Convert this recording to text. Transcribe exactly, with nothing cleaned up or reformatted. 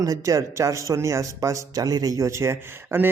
હજાર ચારસોની આસપાસ ચાલી રહ્યો છે અને.